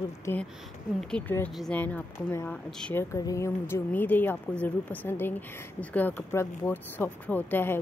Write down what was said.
होते हैं, उनकी ड्रेस डिज़ाइन आपको मैं आज शेयर कर रही हूँ। मुझे उम्मीद है ये आपको ज़रूर पसंद आएंगे। इसका कपड़ा भी बहुत सॉफ्ट होता है।